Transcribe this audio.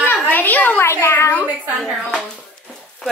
A video right now. Remix on her own.